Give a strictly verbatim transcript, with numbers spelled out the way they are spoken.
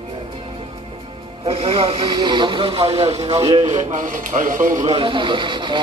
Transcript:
대표님 말씀 정성 관리하시느라고 예, 예. 아유, 너무 고생하셨습니다.